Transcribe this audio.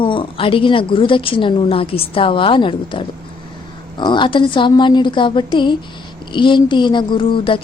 అడిగిన గురుదక్షిణను నాకు ఇస్తావా అని అడుగుతాడు. అతను సామాన్యుడు కాబట్టి ఏంటి ఈయన గురు